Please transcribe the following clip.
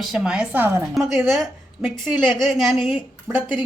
ആവശ്യമായ സാധനങ്ങൾ നമുക്കിത് മിക്സിയിലേക്ക് ഞാൻ ഈ ഇവിടെ ഇത്തിരി.